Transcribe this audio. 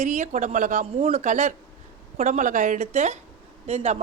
பெரிய குடமிளகா 3 கலர் குடமிளகா எடுத்து இந்த.